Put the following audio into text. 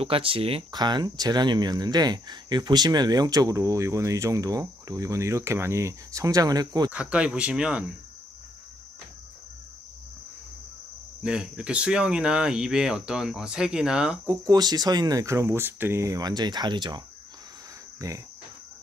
똑같이 간 제라늄이었는데, 여기 보시면 외형적으로 이거는 이 정도, 그리고 이거는 이렇게 많이 성장을 했고, 가까이 보시면 네, 이렇게 수형이나 잎의 어떤 색이나 꼿꼿이 서 있는 그런 모습들이 완전히 다르죠. 네.